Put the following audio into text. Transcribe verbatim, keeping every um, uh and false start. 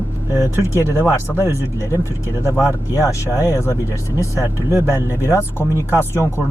Ee, Türkiye'de de varsa da özür dilerim. Türkiye'de de var diye aşağıya yazabilirsiniz. Her türlü benle biraz komünikasyon kurun.